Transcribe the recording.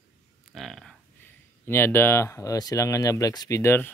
Nah, ini ada silangannya Black Spider.